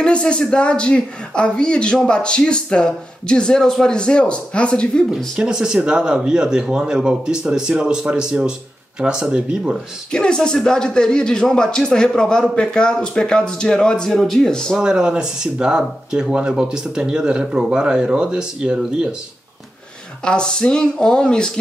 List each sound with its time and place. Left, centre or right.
0.0 s speech: centre
5.1 s speech: centre
10.1 s speech: centre
14.8 s speech: centre
20.2 s speech: centre